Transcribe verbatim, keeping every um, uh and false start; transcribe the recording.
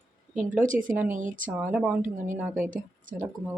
ఇంట్లో చేసిన నెయ్యి చాలా బాగుంటుందండి, నాకైతే చాలా గుమ.